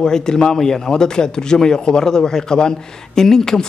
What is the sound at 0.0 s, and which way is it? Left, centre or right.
A man's voice, centre.